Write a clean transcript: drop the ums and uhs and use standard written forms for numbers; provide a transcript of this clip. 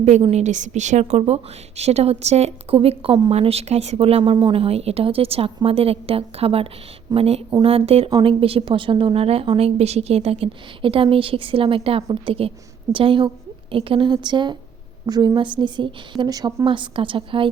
বেগুনের recipe share করব। সেটা হচ্ছে খুবই কম মানুষ খাইছে বলে আমার মনে হয়। এটা হচ্ছে চাকমাদের একটা খাবার, মানে ওনাদের অনেক বেশি পছন্দ, ওনারা অনেক বেশি খেয়ে থাকেন। এটা আমি শিখছিলাম একটা আপুর থেকে। যাই হোক, এখানে হচ্ছে রুই মাছ নিছি। এখানে সব মাছ কাঁচা খাই।